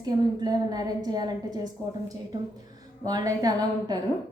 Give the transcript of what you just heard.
ఏమో ఇంట్లో ఏమైనా అరేంజ్ చేయాలంటే చేసుకోవటం చేయటం, వాళ్ళైతే అలా ఉంటారు.